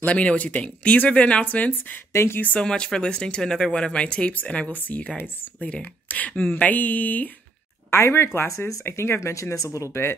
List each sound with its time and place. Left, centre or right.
0.0 s speech: left
2.1 s speech: left
2.6 s speech: centre; by 7.2 s left
7.9 s speech: left
8.5 s speech: left
8.8 s speech: left
9.3 s speech: left